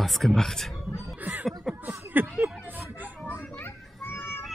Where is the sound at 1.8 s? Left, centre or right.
Right.